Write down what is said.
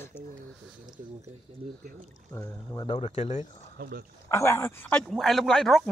Cái lưới kéo. Mà đâu được chơi lưới. Không được. Ai long lấy rock.